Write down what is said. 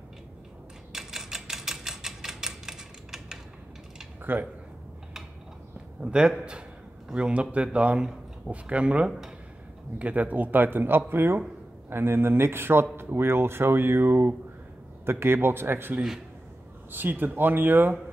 Okay, and that we'll nip that down off camera and get that all tightened up for you. And in the next shot we'll show you the gearbox actually seated on here.